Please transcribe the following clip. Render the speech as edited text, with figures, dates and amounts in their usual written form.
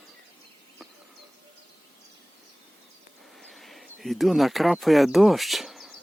Йду, накрапає дощ.